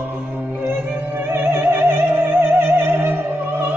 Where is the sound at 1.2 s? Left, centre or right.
Right.